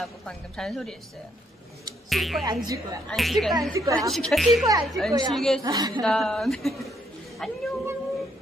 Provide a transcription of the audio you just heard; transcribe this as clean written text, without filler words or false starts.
하고 방금 잔소리했어요. 쉴 거야, 안 쉴 거야? 안 쉴 거야, 안 쉴 거야? 쉴 거야, 안 쉴 안 거야? 쉬겠습니다. 네. 안녕.